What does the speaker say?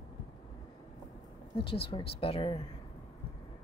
That just works better.